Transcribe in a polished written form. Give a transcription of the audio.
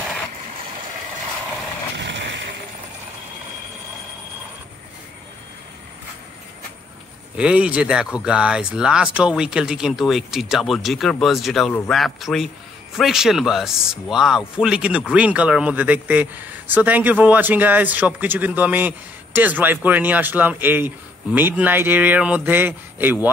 এই যে দেখো guys, last of ভেহিকেলটি কিন্তু একটি ডাবল ডিকার বাস, যেটা হলো RAB 3 friction bus. Wow, fully কিন্তু গ্রিন কালারের মধ্যে দেখতে। So thank you for watching guys. সব কিছু কিন্তু আমি টেস্ট ড্রাইভ করে নিয়ে আসলাম এই মিড নাইট এরিয়ার মধ্যে এই।